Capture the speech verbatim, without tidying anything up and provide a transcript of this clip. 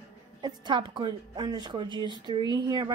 It's topical underscore juice three here.